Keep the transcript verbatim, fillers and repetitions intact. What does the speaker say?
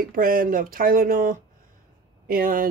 Brand of Tylenol, and.